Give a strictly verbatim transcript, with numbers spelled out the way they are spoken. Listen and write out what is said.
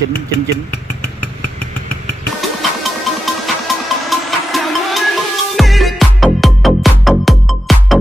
chín chín chín.